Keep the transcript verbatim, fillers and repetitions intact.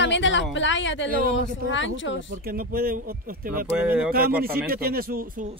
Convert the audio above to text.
También de las playas, de los ranchos. Porque no puede, este, no puede cada municipio tiene su, su,